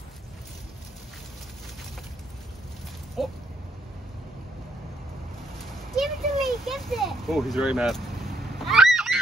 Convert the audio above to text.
Oh. Give it to me, give it. Oh, he's very mad.